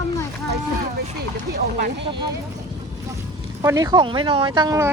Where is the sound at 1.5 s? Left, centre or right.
Right.